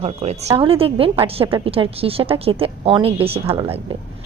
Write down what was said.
করেছি। তাহলে দেখবেন পাটিসাপটা পিঠার খিসাটা খেতে অনেক বেশি ভালো লাগবে।